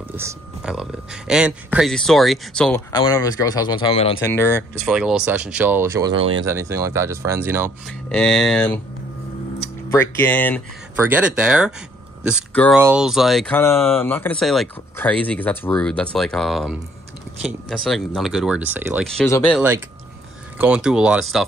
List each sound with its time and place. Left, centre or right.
0.1 s speech: centre
6.1 s speech: right
6.4 s speech: centre